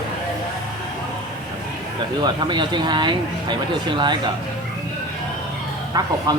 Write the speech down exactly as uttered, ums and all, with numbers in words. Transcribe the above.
ก็ถือว่าถ้าไม่เอาเชียงรายใครมาเที่ยวเชียงรายก็ ตักข้อความ